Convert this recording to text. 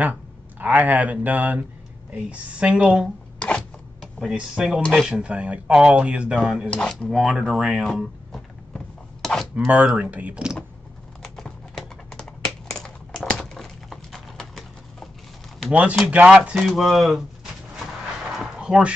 I haven't done a single mission thing. Like, all he has done is just wandered around murdering people. Once you got to Horseshoe